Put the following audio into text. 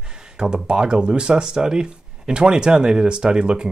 Called the Bogalusa study. In 2010, they did a study looking